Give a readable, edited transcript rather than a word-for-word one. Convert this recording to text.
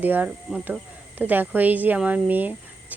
দেওয়ার মতো। তো দেখো এই যে আমার মেয়ে।